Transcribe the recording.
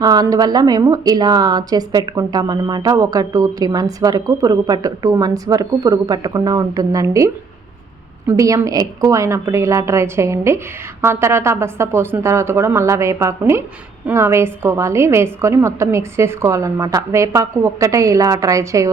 అందువల్ల మేము ఇలా చేసి పెట్టుకుంటాం అనమాట. ఒక 2-3 మంత్స్ వరకు 2 మంత్స్ వరకు పురుగు పట్టకుండా ఉంటుందండి. బియ్యం ఎక్కువ అయినప్పుడు ఇలా ట్రై చేయండి. ఆ తర్వాత ఆ బస్తా పోసిన తర్వాత కూడా మళ్ళీ వేపాకుని వేసుకోవాలి. వేసుకొని మొత్తం మిక్స్ చేసుకోవాలన్నమాట. వేపాకు ఒక్కటే ఇలా ట్రై.